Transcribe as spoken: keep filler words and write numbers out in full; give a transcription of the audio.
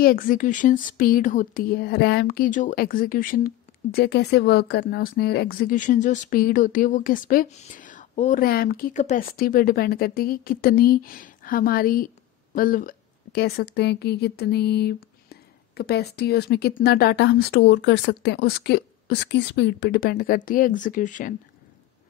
Execution speed होती है RAM की, जो एग्जीक्यूशन कैसे वर्क करना उसने, एग्जीक्यूशन जो स्पीड होती है वो किस पे, वो रैम की कैपेसिटी पे डिपेंड करती है कि कितनी हमारी, मतलब कह सकते हैं कि कितनी कैपेसिटी है उसमें, कितना डाटा हम स्टोर कर सकते हैं, उसके उसकी स्पीड पे डिपेंड करती है एग्जीक्यूशन।